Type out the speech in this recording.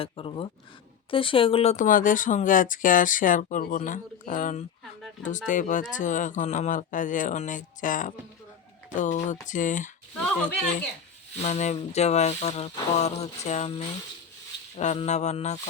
করব। তো সেগুলো তোমাদের সঙ্গে আজকে আর শেয়ার করব না, কারণ বুঝতেই পারছো এখন আমার কাজের অনেক চাপ। তো হচ্ছে এটাকে মানে জবাই করার পর হচ্ছে আমি রান্না বান্না।